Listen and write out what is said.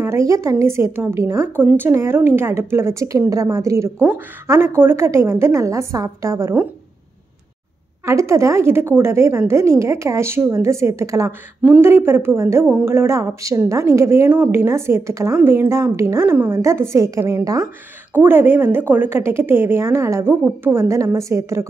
நிறைய தண்ணி சேர்த்தோம் அப்படின்னா கொஞ்சம் நேரம் நீங்கள் அடுப்பில் வச்சு கிண்டுற மாதிரி இருக்கும். ஆனால் கொழுக்கட்டை வந்து நல்லா சாஃப்டாக வரும். அடுத்ததாக இது கூடவே வந்து நீங்கள் கேஷ்யூ வந்து சேர்த்துக்கலாம். முந்திரி பருப்பு வந்து உங்களோட ஆப்ஷன் தான். நீங்கள் வேணும் அப்படின்னா சேர்த்துக்கலாம், வேண்டாம் அப்படின்னா நம்ம வந்து அதை சேர்க்க வேண்டாம். கூடவே வந்து கொழுக்கட்டைக்கு தேவையான அளவு உப்பு வந்து நம்ம சேர்த்துருக்கோம்.